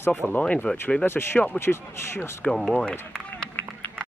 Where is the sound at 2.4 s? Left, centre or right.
Centre.